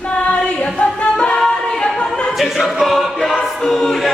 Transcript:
Maryja Panna, Maryja Panna, Dzieciątko piastuje.